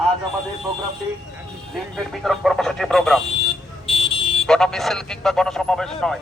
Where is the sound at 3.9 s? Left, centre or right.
Centre.